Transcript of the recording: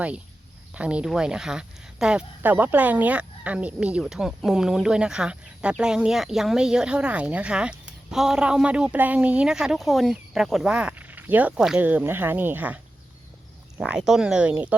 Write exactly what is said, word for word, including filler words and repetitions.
ทางนี้ด้วยนะคะ แต่แต่ว่าแปลงเนี้ยอ่ะมีมีอยู่ตรงมุมนู้นด้วยนะคะ แต่แปลงเนี้ยยังไม่เยอะเท่าไหร่นะคะ พอเรามาดูแปลงนี้นะคะ ทุกคนปรากฏว่าเยอะกว่าเดิมนะคะนี่ค่ะ หลายต้นเลยนี่ต้น